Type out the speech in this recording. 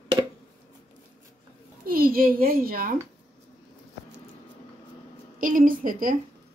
İyice yayacağım. Elimizle de.